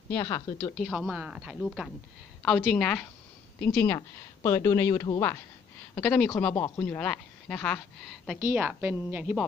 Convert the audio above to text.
เนี่ยค่ะ คือจุดที่เขามาถ่ายรูปกัน เอาจริงนะ จริง ๆ อ่ะ เปิดดูใน YouTube อ่ะ มันก็จะมีคนมาบอกคุณอยู่แล้วแหละนะคะ แต่กี้อ่ะเป็นอย่างที่บอก